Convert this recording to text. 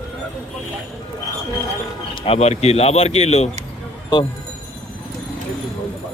আবার কি হলো? আবার কি হলো? ও।